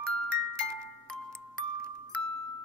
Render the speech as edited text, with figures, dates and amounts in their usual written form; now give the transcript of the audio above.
(no speech)